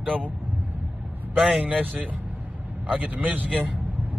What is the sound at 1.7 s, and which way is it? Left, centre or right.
Speech, right.